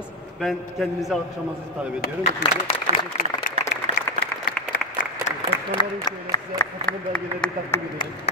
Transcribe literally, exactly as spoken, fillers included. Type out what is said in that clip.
Ben kendinize alkışlamanızı talep ediyorum. Hepinize teşekkür ederim. Başkanlarım şöyle size katılım belgelerini takdim edelim.